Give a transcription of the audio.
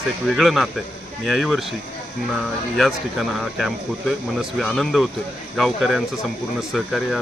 एक वेगळं नातं आहे आणि याही वर्षी याच ठिकाणी हा कॅम्प होतोय. मनस्वी आनंद होतोय. गावकऱ्यांचं संपूर्ण सहकार्य.